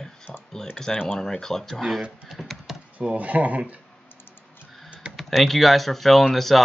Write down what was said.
Lit, because I didn't want to write Collector. Yeah. It's a little long. Thank you guys for filling this up.